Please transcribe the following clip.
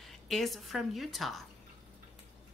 Is from Utah.